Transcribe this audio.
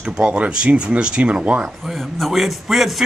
Basketball that I've seen from this team in a while. Oh, yeah. No, we had.